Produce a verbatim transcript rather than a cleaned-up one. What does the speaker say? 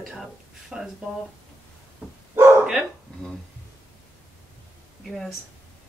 Top fuzzball. Good? Mm-hmm. Give me this.